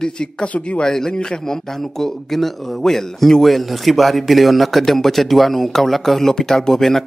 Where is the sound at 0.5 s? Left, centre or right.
Left.